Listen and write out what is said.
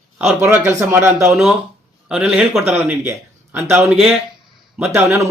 ಅವ್ರ ಪರವಾಗಿ ಕೆಲಸ ಮಾಡೋ ಅಂಥವನು, ಅವರೆಲ್ಲ ಹೇಳ್ಕೊಡ್ತಾರಲ್ಲ ನಿನಗೆ ಅಂತ ಅವನಿಗೆ. ಮತ್ತೆ ಅವನೇನೋ.